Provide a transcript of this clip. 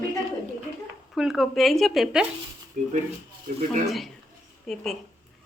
ফুলকপি, এই যে পেঁপে, পেঁপে।